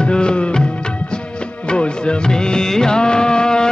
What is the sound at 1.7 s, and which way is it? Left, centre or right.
Music, left.